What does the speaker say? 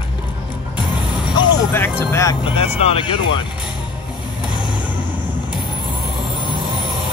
Oh, back to back, but that's not a good one.